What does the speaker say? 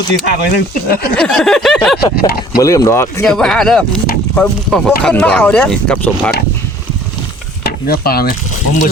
สีข้างไว้นึง บ่ลืมดอก อย่ามาเด้อข่อยบ่ขึ้นมาเอาเด้อ นี่กับสมพัก เนื้อปลาไหม ผมบ่